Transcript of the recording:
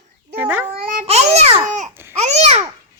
ഏതാ?